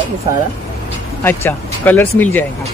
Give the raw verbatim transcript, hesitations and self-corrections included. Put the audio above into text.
ये सारा. अच्छा, कलर्स मिल जाएंगे.